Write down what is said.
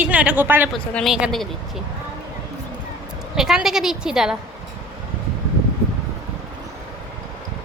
না, ওটা গোপালের প্রসাদ, আমি এখান থেকে দিচ্ছি, এখান থেকে দিচ্ছি, দাঁড়া।